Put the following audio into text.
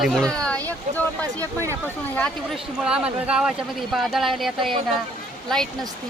एक जवळपास एक महिन्यापासून ह्या अतिवृष्टीमुळे आम्हाला गावाच्या मध्ये दळायला येता येईना, लाईट नसती.